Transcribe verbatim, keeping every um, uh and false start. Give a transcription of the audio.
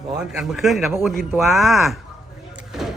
บอนกันเมื่อคืนนี่นะมาอุ่นกินตัว